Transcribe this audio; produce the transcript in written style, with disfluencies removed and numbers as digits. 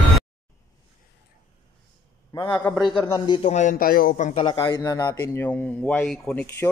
Mga kabreaker, nandito ngayon tayo upang talakayin na natin yung Y connection.